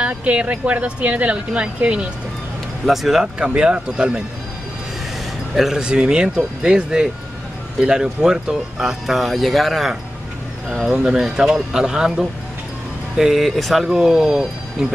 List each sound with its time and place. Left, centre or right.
0.0 s speech: right
2.9 s speech: centre
3.3 s speech: centre
5.5 s speech: centre
13.8 s speech: centre